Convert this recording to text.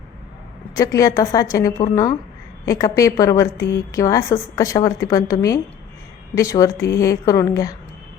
चकली आता साच्याने पूर्ण एका पेपरवरती किंवा असंच कशावरती पण तुम्ही डिशवरती हे करून घ्या.